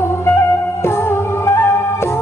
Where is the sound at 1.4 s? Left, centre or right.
Left.